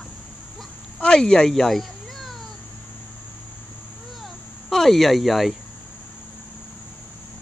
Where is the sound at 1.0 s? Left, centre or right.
Centre.